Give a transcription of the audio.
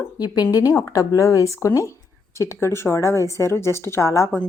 ఈ పిండిని ఒక టబ్లో వేసుకుని చిటికెడు సోడా వేశారు. జస్ట్ చాలా కొంచెం.